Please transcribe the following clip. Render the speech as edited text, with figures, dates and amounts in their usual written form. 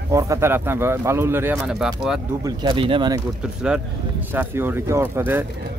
Orqa tarafdan balonlari ham mana baquvvat, dubl kabina, mana ko'rib turibsizlar. Shofyorniki orqada.